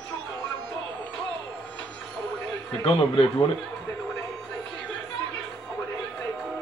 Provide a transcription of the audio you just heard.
The gun over there if you want it.